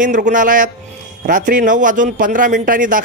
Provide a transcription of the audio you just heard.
रुग्णालयात रात्री 9 वाजून 15 मिनिटांनी दाखल.